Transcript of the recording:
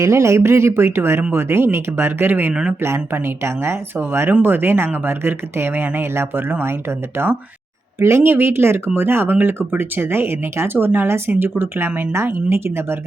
இல்லை, லைப்ரரி போயிட்டு வரும்போதே இன்றைக்கி பர்கர் வேணும்னு பிளான் பண்ணிட்டாங்க. ஸோ வரும்போதே நாங்கள் பர்கருக்கு தேவையான எல்லா பொருளும் வாங்கிட்டு வந்துட்டோம். பிள்ளைங்க வீட்டில் இருக்கும்போது அவங்களுக்கு பிடிச்சதை என்றைக்காச்சும் ஒரு நாளாக செஞ்சு கொடுக்கலாமேன்னு தான் இன்றைக்கி இந்த பர்கர்.